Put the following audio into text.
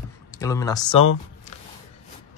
Iluminação.